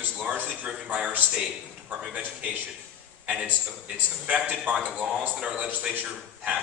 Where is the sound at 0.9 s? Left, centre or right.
Right.